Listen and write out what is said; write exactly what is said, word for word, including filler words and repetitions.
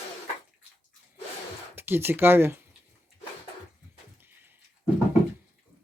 Такі цікаві.